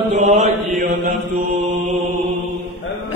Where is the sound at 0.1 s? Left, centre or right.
Right.